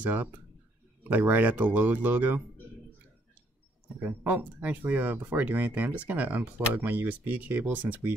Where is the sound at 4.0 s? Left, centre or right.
Right.